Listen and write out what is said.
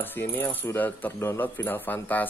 Sini yang sudah terdownload Final Fantasy.